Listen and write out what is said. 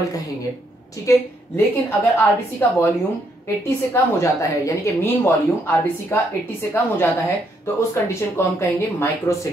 कहेंगे, ठीक है। लेकिन अगर आरबीसी का वॉल्यूम 80 से कम हो जाता है, यानी कि mean volume RBC का 80 से कम हो जाता है, तो उस कंडीशन को हम कहेंगे माइक्रोसिटिक।